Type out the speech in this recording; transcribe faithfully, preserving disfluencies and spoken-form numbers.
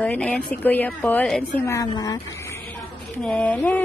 Ayan si Kuya Paul and si Mama. Then,